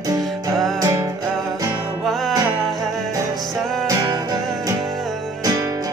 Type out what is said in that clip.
Wahai sahabat.